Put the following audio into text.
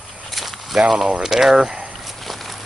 Down over there.